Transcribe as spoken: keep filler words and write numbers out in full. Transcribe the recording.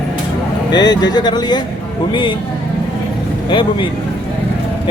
ए, जय जय करायला ये भूमी, ए भूमी.